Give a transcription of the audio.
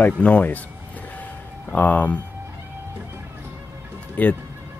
Type noise. It